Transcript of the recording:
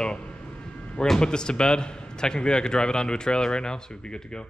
So we're going to put this to bed. Technically, I could drive it onto a trailer right now, so we'd be good to go.